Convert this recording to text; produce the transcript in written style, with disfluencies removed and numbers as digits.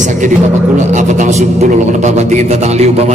Sakke dipamakula, apa tang sumpu lolokna pabatingin tatang liu.